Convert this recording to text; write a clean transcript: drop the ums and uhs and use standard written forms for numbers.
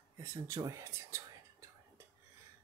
Yes, enjoy it, enjoy it, enjoy it.